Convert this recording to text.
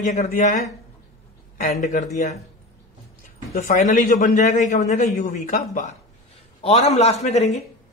क्या कर दिया है, एंड कर दिया है। तो फाइनली जो बन जाएगा ये क्या बन जाएगा, यूवी का बार। और हम लास्ट में करेंगे।